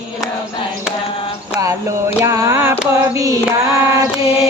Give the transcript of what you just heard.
બાંધ્યા. વાલો આપ બિરાજે.